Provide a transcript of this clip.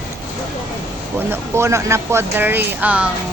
Puno-puno na po diri ang